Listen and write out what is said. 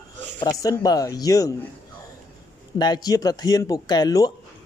ប្រសិនបើយើងដែលជាប្រធានពូកែលក់។